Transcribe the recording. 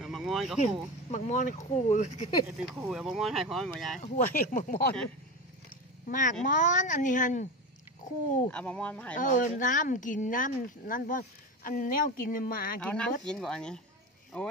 หมากมอนก็คู่ หมากมอนคู่ เป็นคู่ เอาหมากมอนให้พร้อมบ่ยาย ห่วย หมากมอน หมากมอน อันนี้หั่นคู่ เอาหมากมอนมาให้ เออ น้ำกินน้ำนั่นบ่ อันแนวกินหมากินเบิด เอาน้ำกินบ่อันนี้ โอ้